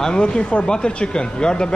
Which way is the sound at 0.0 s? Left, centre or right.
Left.